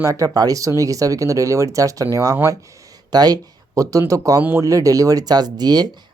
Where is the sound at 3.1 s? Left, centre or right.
Right.